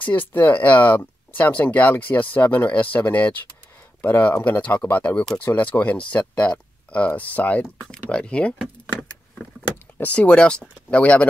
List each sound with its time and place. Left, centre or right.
0.3 s speech: left
9.9 s speech: centre